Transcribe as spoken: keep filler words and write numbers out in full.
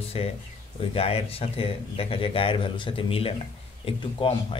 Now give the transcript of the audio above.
ওই গায়ের সাথে দেখা যায় গায়ের ভ্যালুর সাথে মিলে না, একটু কম হয়।